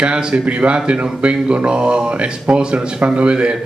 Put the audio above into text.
Case private non vengono esposte, non si fanno vedere.